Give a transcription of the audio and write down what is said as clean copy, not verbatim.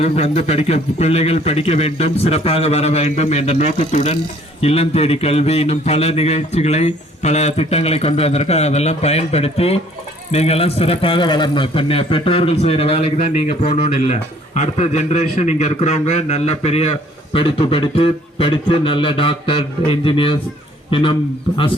வந்து படிக்க, பிள்ளைகள் படிக்க வேண்டும், சிறப்பாக வர வேண்டும் என்ற நோக்கத்துடன் இல்லம் தேடி கல்வி, இன்னும் பல நிகழ்ச்சிகளை, பல திட்டங்களை கொண்டு வந்திருக்கோம். அதெல்லாம் பயன்படுத்தி நீங்கெல்லாம் சிறப்பாக வளரணும். இப்ப பெற்றோர்கள் செய்யற வேலைக்கு தான் நீங்க போகணும்னு இல்லை. அடுத்த ஜெனரேஷன் இங்க இருக்கிறவங்க நல்ல பெரிய படிப்பு படித்து படித்து நல்ல டாக்டர், இன்ஜினியர்ஸ், இன்னும்.